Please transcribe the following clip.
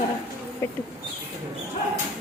పెట్టు.